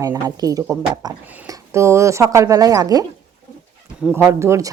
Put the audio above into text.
না আর কি, এইরকম ব্যাপার। তো সকালবেলায় আগে ঘর দুয়ার।